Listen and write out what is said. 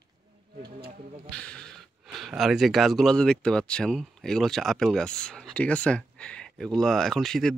আর এই যে গাছগুলো যে দেখতে পাচ্ছেন, এগুলো হচ্ছে আপেল গাছ, ঠিক আছে? এগুলা এখন শীতের।